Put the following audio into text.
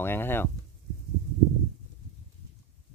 Ăn thấy không?